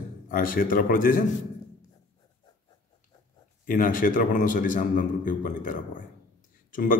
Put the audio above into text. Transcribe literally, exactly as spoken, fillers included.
આ ક્ષેત્રફળ જે છે ને, એના ક્ષેત્રફળનો સદિશ આમ લંબરૂપે ઉપરની તરફ હોય. ચુંબક.